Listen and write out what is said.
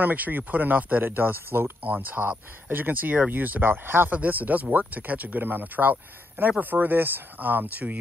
Make sure you put enough that it does float on top. As you can see here, I've used about half of this. It does work to catch a good amount of trout, and I prefer this to